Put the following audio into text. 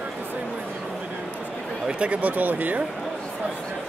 I will take a bottle here.